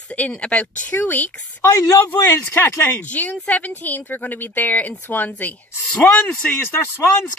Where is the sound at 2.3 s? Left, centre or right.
Left.